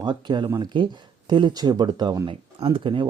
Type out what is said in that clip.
వాక్యాలు మనకి తెలియచేయబడుతూ ఉన్నాయి. అందుకనే.